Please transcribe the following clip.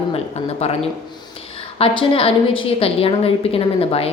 വിമൽ അന്ന് പറഞ്ഞു. അച്ഛന് അനുവേച്ചിയെ കല്യാണം കഴിപ്പിക്കണമെന്ന്.